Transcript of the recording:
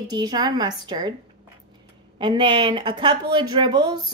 Dijon mustard, and then a couple of dribbles.